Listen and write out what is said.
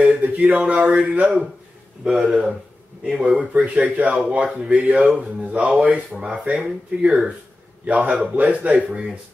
That you don't already know. But anyway, we appreciate y'all watching the videos, and as always, from my family to yours, y'all have a blessed day, friends.